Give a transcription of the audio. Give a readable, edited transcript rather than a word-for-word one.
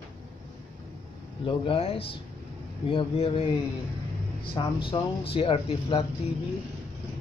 Hello guys, we have here a Samsung CRT flat TV.